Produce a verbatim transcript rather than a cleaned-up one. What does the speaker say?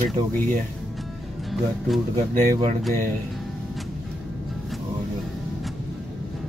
हो गई है, घर टूट कर नए बन गए और।